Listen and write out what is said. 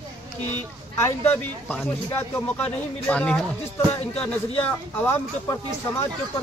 कि आइंदा भी शिकायत का मौका नहीं मिलेगा। जिस तरह इनका नज़रिया आवाम के प्रति, समाज के प्रति।